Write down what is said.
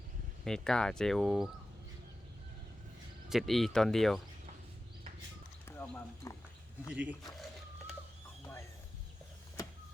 เมกา JO 7E ตอนเดียว เอามาเมื่อกี้ ของใหม่